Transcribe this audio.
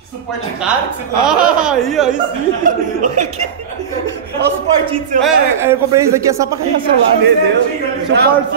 Suporte caro que você comprou. Ah, aí sim. Olha o suportinho de celular. É, eu comprei isso aqui é só pra carregar celular. Entendeu? Suporte.